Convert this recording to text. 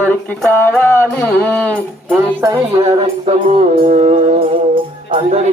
అందరికి కావాలి యేసయ్య రక్తము. అందరికి.